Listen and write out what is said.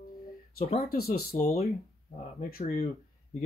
So practice this slowly. Make sure you